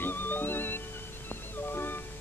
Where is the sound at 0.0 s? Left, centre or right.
Left.